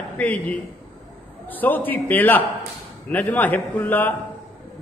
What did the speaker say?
વાજપેયીજી સૌથી પહેલાં નજમા હેપતુલ્લા.